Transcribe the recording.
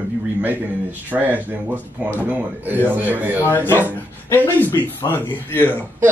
If you remaking it and it's trash, then what's the point of doing it? You know what I'm saying? Like, at least be funny. Yeah.